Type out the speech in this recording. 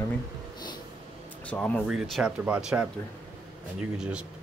I mean? So I'm gonna read it chapter by chapter, and you can just